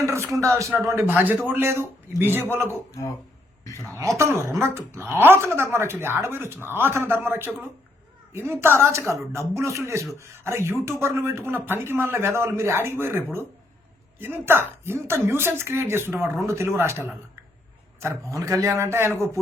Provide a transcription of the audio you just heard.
ఉండాల్సినటువంటి బాధ్యత కూడా లేదు ఈ బీజేపీ వాళ్ళకు. సనాతన ధర్మరక్షకులు ఆడపోయారు, సనాతన ధర్మరక్షకులు ఇంత అరాచకాలు, డబ్బులు వసూలు చేసుడు. అరే యూట్యూబర్లు పెట్టుకున్న పనికి మళ్ళీ వెధవలు మీరు ఆడికి పోయారు ఇప్పుడు? ఇంత ఇంత న్యూసెన్స్ క్రియేట్ చేస్తుంటారు వాడు రెండు తెలుగు రాష్ట్రాలలో. సరే పవన్ కళ్యాణ్ అంటే ఆయనకు.